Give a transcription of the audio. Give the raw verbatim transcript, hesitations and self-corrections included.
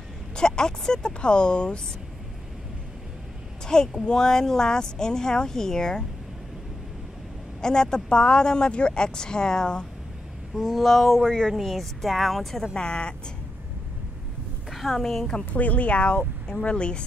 To exit the pose, take one last inhale here. And at the bottom of your exhale, lower your knees down to the mat, coming completely out and release.